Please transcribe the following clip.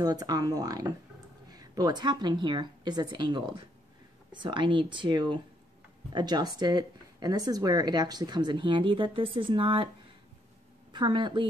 It's on the line. But what's happening here is it's angled. So I need to adjust it. And this is where it actually comes in handy that this is not permanently.